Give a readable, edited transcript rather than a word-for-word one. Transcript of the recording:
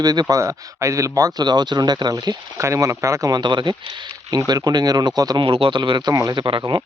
5000 బాక్సులు కావచ్చు 2 ఎకరాలకి. కానీ మనం పెరకం అంతవరకు. ఇంక పెరుకుంటే ఇంకా 2 కోతలు 3 కోతలు పెరుగుతాం, మళ్ళీ అయితే పెరకము.